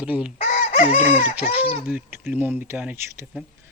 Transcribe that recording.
Öldürmedik çok şükür, büyüttük. Limon bir tane çift tepem.